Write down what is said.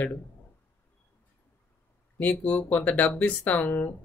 నీకు కొంత డబ్బు ఇస్తాము.